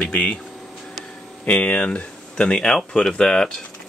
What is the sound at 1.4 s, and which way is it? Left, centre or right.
Speech, left.